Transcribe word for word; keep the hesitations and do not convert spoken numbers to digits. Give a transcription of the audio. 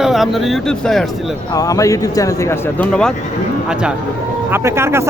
আপনার ইউটিউব চাই আসছিলাম। আমার ইউটিউব চ্যানেল থেকে আসছে, ধন্যবাদ। আচ্ছা, আপনি কার কাছে?